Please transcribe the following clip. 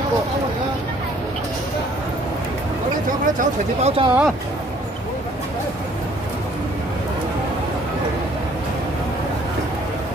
快啲走，快啲走，隨時爆炸啊！